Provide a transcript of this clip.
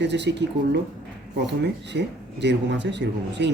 যে সে কী করলো, প্রথমে সে যেরকম আছে সেরকম সে।